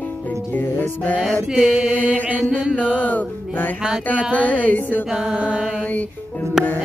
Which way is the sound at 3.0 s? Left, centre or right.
Left.